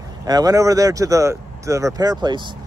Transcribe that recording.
And I went over there to the repair place.